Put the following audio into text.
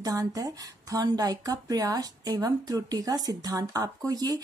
सिद्धांत है थॉर्नडाइक का प्रयास एवं त्रुटि का सिद्धांत। आपको ये